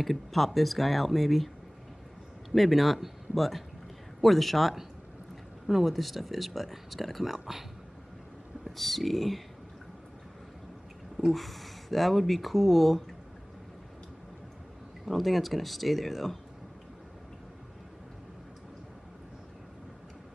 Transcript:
I could pop this guy out maybe. Maybe not, but worth a shot. I don't know what this stuff is, but it's got to come out. Let's see. Oof, that would be cool. I don't think that's going to stay there though.